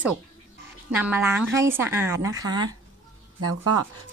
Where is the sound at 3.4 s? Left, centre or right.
Right.